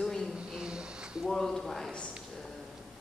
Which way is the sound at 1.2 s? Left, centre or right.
Centre.